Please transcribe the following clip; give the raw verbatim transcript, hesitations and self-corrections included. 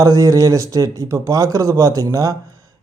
Bharathi real estate. இப்போ பார்க்குறது பார்த்தீங்கன்னா.